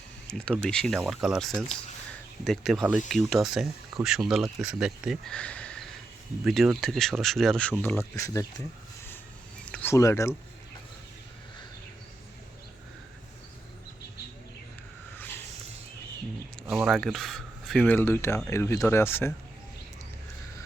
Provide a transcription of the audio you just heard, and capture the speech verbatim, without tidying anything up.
তো বেশি না আমার কালার সেন্স, দেখতে ভালোই কিউট আছে, খুব সুন্দর লাগতেছে দেখতে। ভিডিওর থেকে সরাসরি আরও সুন্দর লাগতেছে দেখতে। Full adult. আমার আগের ফিমেল দুইটা এর ভিতরে আছে।